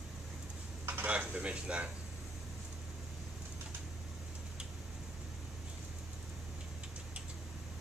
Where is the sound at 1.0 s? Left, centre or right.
Right.